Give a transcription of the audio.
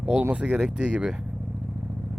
Olması gerektiği gibi.